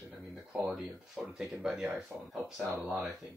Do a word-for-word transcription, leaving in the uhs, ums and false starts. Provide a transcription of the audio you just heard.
I mean, the quality of the photo taken by the iPhone helps out a lot, I think.